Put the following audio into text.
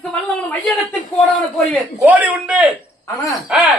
வல்லவன் வையகத்தில் கோடான கோரிவேன். கோடி உண்டு. ஆனா.